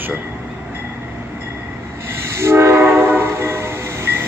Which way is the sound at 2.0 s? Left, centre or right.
Right.